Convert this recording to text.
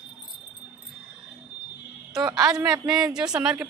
तो आज मैं अपने जो समर के